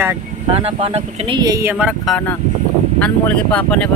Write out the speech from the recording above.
आज खाना पाना कुछ नहीं, यही है हमारा खाना। अनमोल के पापा ने।